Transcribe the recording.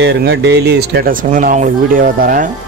இருங்க. Daily status வந்து நான் உங்களுக்கு வீடியோவை தரேன்.